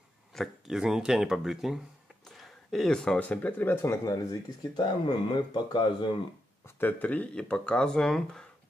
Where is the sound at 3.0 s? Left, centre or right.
Centre.